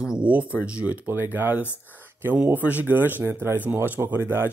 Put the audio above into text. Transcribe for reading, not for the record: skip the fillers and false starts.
O woofer de 8 polegadas, que é um woofer gigante, né? Traz uma ótima qualidade.